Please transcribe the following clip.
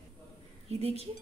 ये देखिए।